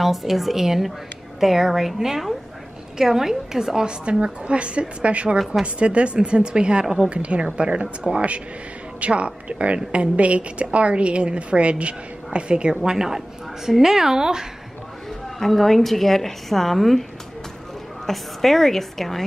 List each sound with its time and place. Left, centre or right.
0.0 s a woman's voice: centre
4.0 s a woman's voice: right
12.9 s a woman's voice: centre
15.3 s a woman's voice: centre
18.0 s a woman's voice: centre